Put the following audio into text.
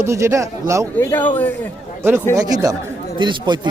যেটা লাউ ওইরকম একই দাম, 30-35।